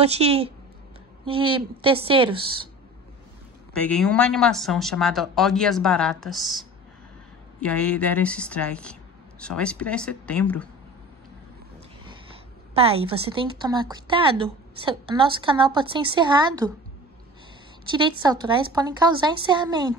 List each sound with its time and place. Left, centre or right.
0.0 s a woman's voice: centre
3.7 s speech: centre
7.6 s speech: centre
12.7 s a woman's voice: centre
17.9 s a woman's voice: centre